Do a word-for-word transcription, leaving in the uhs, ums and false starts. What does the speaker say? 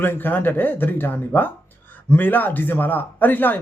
လိမ်ခံတတ်တယ်သတိထားနေပါ။မေလဒီဇင်ဘာလအဲ့ဒီလ။